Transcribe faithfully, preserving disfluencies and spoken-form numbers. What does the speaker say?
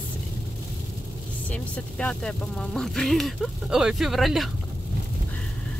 семьдесят пятое, по-моему, апреля. Ой, февраля.